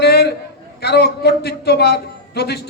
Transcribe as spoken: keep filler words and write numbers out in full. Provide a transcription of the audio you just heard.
কারো কর্তৃত্ববাদ প্রতিষ্ঠা।